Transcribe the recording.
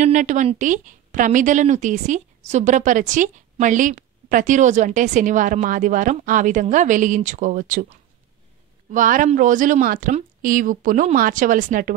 ఉన్నటువంటి ప్రమిదలను తీసి శుభ్రపరిచి మళ్ళీ ప్రతిరోజు అంటే శనివారం, ఆదివారం ఆ విధంగా వెలిగించుకోవచ్చు. వారం రోజులు మాత్రం ఈ ఉప్పును మార్చవలసినటువంటి.